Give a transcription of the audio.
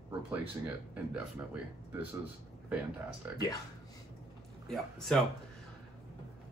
Replacing it indefinitely. This is fantastic. Yeah. Yeah. So.